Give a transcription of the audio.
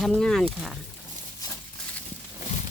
ทำงานค่ะ